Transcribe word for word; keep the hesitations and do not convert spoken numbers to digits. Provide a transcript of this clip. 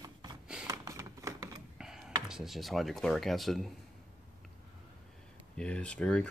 This is just hydrochloric acid. Yes, very